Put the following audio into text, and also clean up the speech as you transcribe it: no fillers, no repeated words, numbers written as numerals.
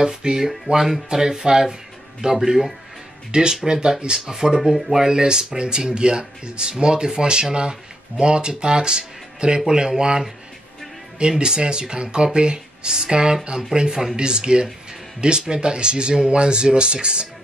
FP135W. This printer is affordable wireless printing gear. It's multifunctional, multitask, triple in one. In the sense you can copy, scan and print from this gear. This printer is using 106.